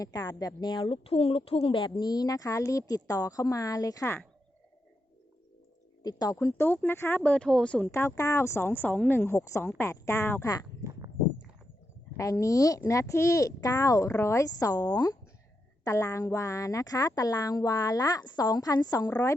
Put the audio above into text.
ยากาศแบบแนวลูกทุ่งลูกทุ่งแบบนี้นะคะ รีบติดต่อเข้ามาเลยค่ะ ติดต่อคุณตุ๊กนะคะ เบอร์โทร 0992216289 ค่ะ แปลงนี้เนื้อที่ 902 ตารางวานะคะ ตารางวาละ 2,200